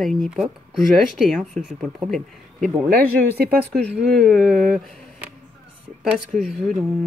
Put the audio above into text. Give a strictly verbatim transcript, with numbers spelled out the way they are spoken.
À une époque, que j'ai acheté, hein, c'est pas le problème. Mais bon, là, je sais pas ce que je veux, euh, c'est pas ce que je veux dans...